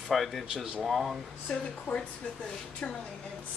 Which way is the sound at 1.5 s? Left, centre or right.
Centre.